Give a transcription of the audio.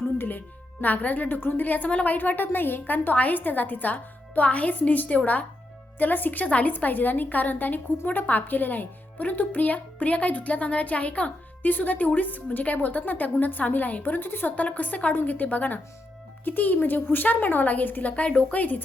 ढकलून दिले. नागराजला ढकलून दिले याचं मला वाईट वाटत नाही आहे, कारण तो आहेच त्या जातीचा, तो आहेच नीच तेवढा, त्याला शिक्षा झालीच पाहिजे आणि कारण त्याने खूप मोठं पाप केलेलं आहे. परंतु प्रिया प्रिया काय धुतल्या तांदळाची आहे का? ती सुद्धा तेवढीच म्हणजे काय बोलतात ना, त्या गुन्ह्यात सामील आहे. परंतु ती स्वतःला कसं काढून घेते बघा ना, किती म्हणजे हुशार म्हणावं लागेल तिला, काय डोकं आहे तिचं.